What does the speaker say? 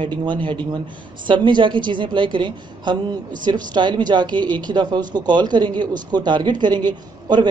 Heading 1, heading 1, सब में जाके चीज़ें अप्लाई करें। हम सिर्फ स्टाइल में जाके एक ही दफ़ा उसको कॉल करेंगे, उसको टारगेट करेंगे और।